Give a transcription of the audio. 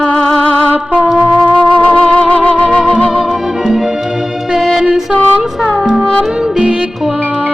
ปอง เป็นสองสามดีกว่า